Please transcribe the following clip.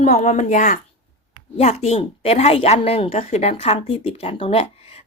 มองว่ามันยาก ยากจริง แต่ถ้าอีกอันหนึ่งก็คือด้านข้างที่ติดกันตรงเนี้ย